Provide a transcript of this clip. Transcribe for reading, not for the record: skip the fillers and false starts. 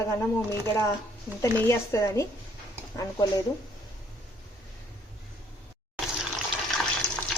ఇంతగానము మీగడ ఇంత నెయ్యి వస్తుందని అనుకోలేదు.